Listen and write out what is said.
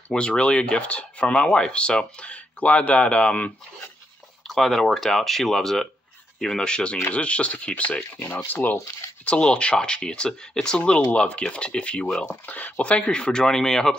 Was really a gift from my wife. So glad that it worked out. She loves it, even though she doesn't use it. It's just a keepsake, you know. It's a little tchotchke. It's a little love gift, if you will. Well, thank you for joining me. I hope